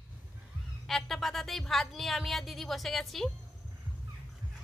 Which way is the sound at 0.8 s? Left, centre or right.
Centre.